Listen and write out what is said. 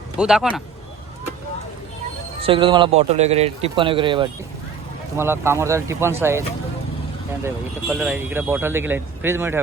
भाऊ, दाखवा ना. सो इकडे तुम्हाला बॉटल वगैरे, टिप्पण वगैरे वाटते तुम्हाला. कामावर जायला टिपन्स आहेत. त्यानंतर इथं कलर आहे, इकडे बॉटल देखील आहेत फ्रीजमध्ये.